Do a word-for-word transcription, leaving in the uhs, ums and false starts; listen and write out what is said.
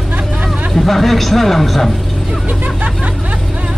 Ich mache extra langsam.